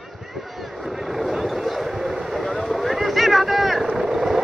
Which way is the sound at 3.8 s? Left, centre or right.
Centre.